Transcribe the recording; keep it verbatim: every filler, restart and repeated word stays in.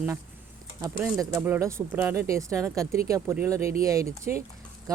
அப்புறம் இந்த நம்மளோட சூப்பரான டேஸ்ட்டான கத்திரிக்காய் பொரியலும் ரெடி ஆகிடுச்சு.